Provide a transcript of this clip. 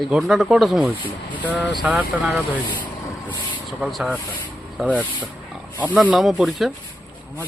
এই ঘটনাটা কটার সময় হয়েছিল? এটা 8:30 নাগাদ হয়েছে, সকাল 8:30। 8:30। আপনার নাম ও পরিচয়? আমার।